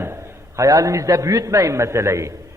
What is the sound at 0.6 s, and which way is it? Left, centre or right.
A man's voice, right.